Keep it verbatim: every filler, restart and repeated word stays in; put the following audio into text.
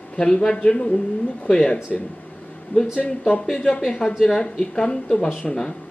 খেলবার জন্য উন্মুখ হয়ে আছেন। বলছেন, তপে জপে হাজরার একান্ত বাসনা।